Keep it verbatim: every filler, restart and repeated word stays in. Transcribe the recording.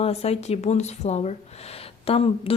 Сайті Bonus Flower. Там дуже